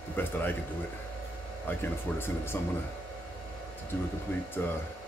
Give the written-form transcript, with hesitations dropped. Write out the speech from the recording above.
The best that I could do it. I can't afford to send it to someone to do a complete